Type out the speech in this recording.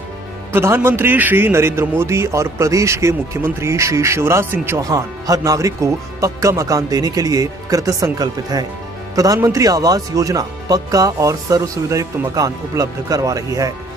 प्रधानमंत्री श्री नरेंद्र मोदी और प्रदेश के मुख्यमंत्री श्री शिवराज सिंह चौहान हर नागरिक को पक्का मकान देने के लिए कृत संकल्पित हैं। प्रधानमंत्री आवास योजना पक्का और सर्व सुविधायुक्त मकान उपलब्ध करवा रही है।